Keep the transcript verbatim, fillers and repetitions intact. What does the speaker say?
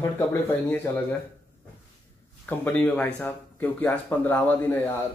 फटाफट कपड़े पहनिए चला जाए कंपनी में भाई साहब, क्योंकि आज पंद्रहवा दिन है यार।